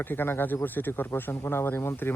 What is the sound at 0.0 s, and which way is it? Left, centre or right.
Speech, left.